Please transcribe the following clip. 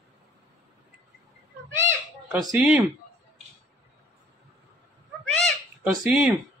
Kasim, Kasim.